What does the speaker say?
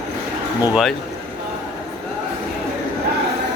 Mobile.